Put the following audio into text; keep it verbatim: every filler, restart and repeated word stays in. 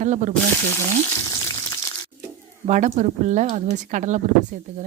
கடலைப்பருப்பு தான் சேர்க்குறேன். வடை பருப்பு இல்லை, அது வச்சு கடலைப்பருப்பு சேர்த்துக்கிறேன்.